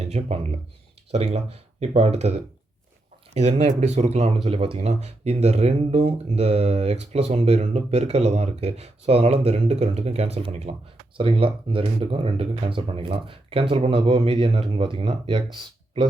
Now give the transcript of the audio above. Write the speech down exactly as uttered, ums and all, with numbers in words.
சேஞ்சும் பண்ணல, சரிங்களா? இப்போ அடுத்தது இது என்ன எப்படி சுருக்கலாம் அப்படின்னு சொல்லி பார்த்தீங்கன்னா, இந்த ரெண்டும் இந்த X plus one by ரெண்டும் பெருக்கல்ல தான் இருக்குது. ஸோ அதனால் இந்த ரெண்டுக்கும் ரெண்டுக்கும் கேன்சல் பண்ணிக்கலாம், சரிங்களா? இந்த ரெண்டுக்கும் ரெண்டுக்கும் கேன்சல் பண்ணிக்கலாம். கேன்சல் பண்ணது போக மீதி என்ன இருக்குன்னு பார்த்தீங்கன்னா எக்ஸ்.